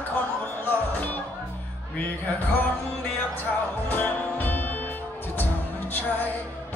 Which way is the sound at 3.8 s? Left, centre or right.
Left.